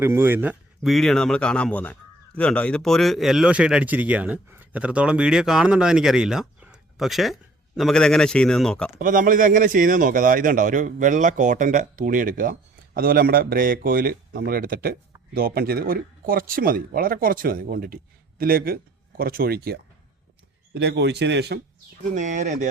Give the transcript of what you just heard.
Remove ചെയ്യുന്ന video ആണ് നമ്മൾ കാണാൻ പോകുന്നത്. ഇത് കണ്ടോ, ഇതിപ്പോൾ ഒരു യെല്ലോ ഷെയ്ഡ് അടിച്ചിരിക്കുകയാണ്. എത്രത്തോളം വീഡിയോ കാണുന്നുണ്ടോ എനിക്കറിയില്ല, പക്ഷേ നമുക്കിതെങ്ങനെ ചെയ്യുന്നതെന്ന് നോക്കാം. അപ്പോൾ നമ്മളിതെങ്ങനെ ചെയ്യുന്നതെന്ന് നോക്കാം. ഇതുണ്ടോ, ഒരു വെള്ള കോട്ടന്റെ തുണി എടുക്കുക. അതുപോലെ നമ്മുടെ ബ്രേക്ക് ഓയിൽ നമ്മളെടുത്തിട്ട് ഇത് ഓപ്പൺ ചെയ്ത് ഒരു കുറച്ച് മതി, വളരെ കുറച്ച് മതി ക്വാണ്ടിറ്റി. ഇതിലേക്ക് കുറച്ച് ഒഴിക്കുക. ഇതിലേക്ക് ഒഴിച്ചതിന് ശേഷം ഇത് നേരെ എന്ത് ചെയ്യുക?